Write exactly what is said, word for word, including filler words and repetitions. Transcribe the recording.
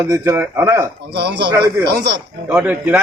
తెచ్చారు, అవునా కదా? ఇప్పుడు అడిగితే కదా. కాబట్టి కిరాయి.